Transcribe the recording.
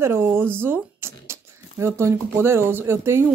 Poderoso. Meu tônico poderoso. Eu tenho